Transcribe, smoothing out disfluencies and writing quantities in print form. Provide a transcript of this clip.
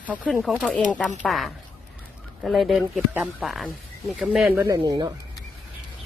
เขาขึ้นของเขาเองตามป่า ก็เลยเดินเก็บตามป่า นี่ก็แม่นเบิดเลยนี่เนาะ